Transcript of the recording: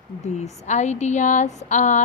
These ideas are.